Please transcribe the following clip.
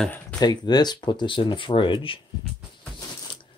Take this, put this in the fridge.